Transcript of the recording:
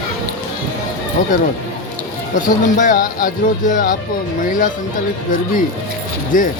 Okay, role. Parsottambhai, આજરોજ આપ મહિલા સંચાલિત ગરબી જે